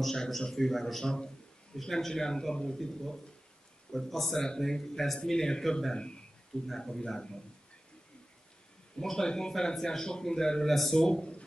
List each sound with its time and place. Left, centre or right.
0.0 s speech: centre
1.0 s speech: left
1.8 s a man's voice: centre
9.1 s speech: centre
10.7 s a man's voice: centre
11.0 s speech: centre